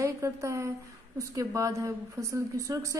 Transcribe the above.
करता है। उसके बाद है वो फसल की सुरक्षा।